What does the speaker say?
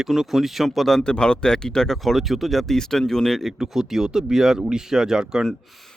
কোনো খনিজ সম্পদ আনতে ভারতে একই টাকা খরচ হতো, যাতে ইস্টার্ন জোনের একটু ক্ষতি হতো। বিহার, উড়িষ্যা, ঝাড়খণ্ড।